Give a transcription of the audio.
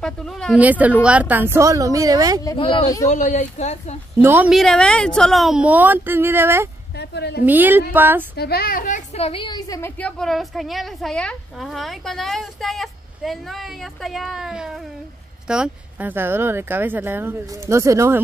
En este lugar tan solo, mire, ve. No, solo ya hay casa. No, mire, ve, solo montes, mire, ve. Milpas. Tal vez agarró extravío y se metió por los cañales allá. Ajá, y cuando ve usted ya, el Noé ya está allá. ¿Está? Hasta dolor de cabeza le da. No se enoje.